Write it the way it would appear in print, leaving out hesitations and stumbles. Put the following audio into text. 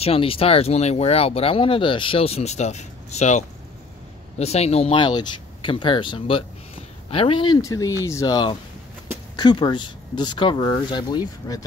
On these tires when they wear out, but I wanted to show some stuff. So this ain't no mileage comparison, but I ran into these Coopers Discoverers, I believe, right